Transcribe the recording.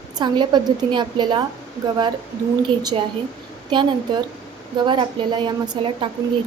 चांगल्या पद्धतीने आपल्याला गवार धुवून घ्यायची आहे. त्यानंतर गवार आपल्याला या मसाल्यात टाकून घ्यायची.